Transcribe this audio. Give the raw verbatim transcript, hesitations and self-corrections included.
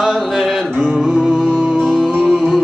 Hallelujah.